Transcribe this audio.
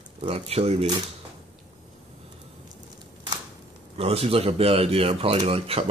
Without killing me. No, this seems like a bad idea. I'm probably gonna cut